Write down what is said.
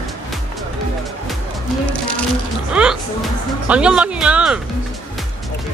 완전 맛있네.